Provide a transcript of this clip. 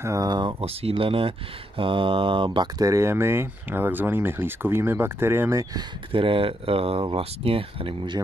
Osídlené bakteriemi, takzvanými hlízkovými bakteriemi, které vlastně tady můžeme